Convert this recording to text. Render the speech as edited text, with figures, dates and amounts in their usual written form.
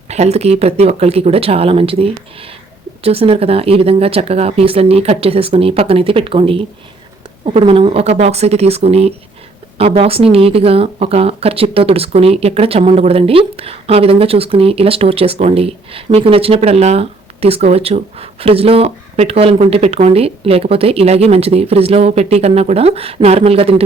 హెల్త్కి ప్రతి ఒక్కరికి కూడా చాలా మంచిది. చూస్తున్నారు కదా, ఈ విధంగా చక్కగా పీసులన్నీ కట్ చేసేసుకుని పక్కనైతే పెట్టుకోండి. ఇప్పుడు మనం ఒక బాక్స్ అయితే తీసుకుని ఆ బాక్స్ని నీట్గా ఒక కర్చిప్తో తుడుచుకుని ఎక్కడ చెమ్మ ఉండకూడదండి, ఆ విధంగా చూసుకుని ఇలా స్టోర్ చేసుకోండి. మీకు నచ్చినప్పుడల్లా తీసుకోవచ్చు. ఫ్రిడ్జ్లో పెట్టుకోవాలనుకుంటే పెట్టుకోండి, లేకపోతే ఇలాగే మంచిది. ఫ్రిడ్జ్లో పెట్టి కన్నా కూడా నార్మల్గా తింటే.